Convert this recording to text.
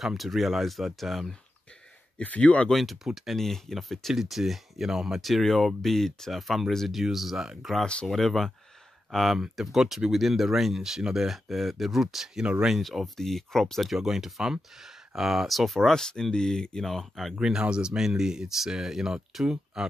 Come to realize that if you are going to put any, fertility, material, be it farm residues, grass or whatever, they've got to be within the range, the root, range of the crops that you are going to farm. So for us in the, greenhouses, mainly it's, two